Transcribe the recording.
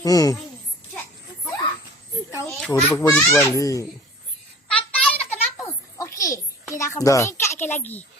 Oh, dia pakai baju terbalik. Tak tahu dah kenapa. Okey, kita akan Dah. Meningkatkan lagi.